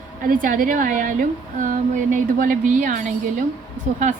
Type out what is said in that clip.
അത് ചതുരമായാലും പിന്നെ ഇതുപോലെ വി ആണെങ്കിലും സുഹാസ്.